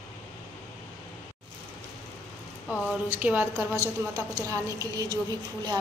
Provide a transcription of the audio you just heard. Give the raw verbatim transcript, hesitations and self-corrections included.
और उसके बाद करवा चौथ माता को चढ़ाने के लिए जो भी फूल है।